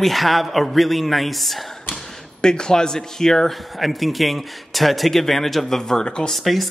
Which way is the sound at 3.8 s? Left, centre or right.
Centre.